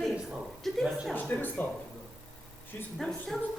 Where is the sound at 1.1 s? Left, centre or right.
Left.